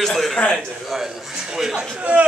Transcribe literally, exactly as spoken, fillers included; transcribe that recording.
Later. All right, dude. All right. Wait.